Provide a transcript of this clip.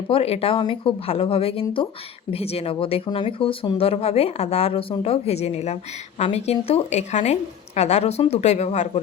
এরপর এটাও আমি খুব ভালোভাবে কিন্তু ভেজে নেব। দেখুন, আমি খুব সুন্দরভাবে আদা আর রসুনটাও ভেজে নিলাম। আমি কিন্তু এখানে আদা রসুন দুটোই ব্যবহার করি।